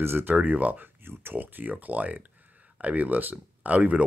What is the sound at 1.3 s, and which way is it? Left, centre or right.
Speech, right.